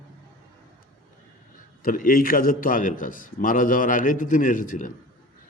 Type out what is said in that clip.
তাহলে এই কাজের তো আগের কাজ, মারা যাওয়ার আগেই তো তিনি এসেছিলেন।